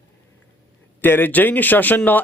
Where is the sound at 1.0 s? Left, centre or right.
Left.